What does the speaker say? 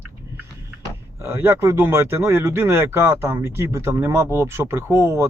Як ви думаєте, ну, є людина, яка там, якій би там нема було б що приховувати.